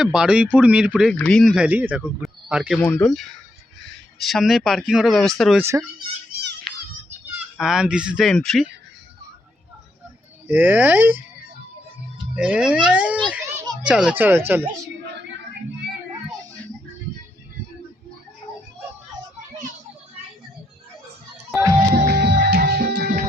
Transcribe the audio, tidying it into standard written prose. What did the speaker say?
বারুইপুর মিরপুরে green valley, দেখো আর কে মণ্ডল, সামনে পার্কিংয়েরও ব্যবস্থা রয়েছে। And this is the entry. এই এই চলো চলো চলো।